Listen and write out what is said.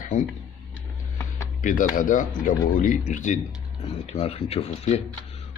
ال pédale هذا جابوه لي جديد كما راكم تشوفوا فيه.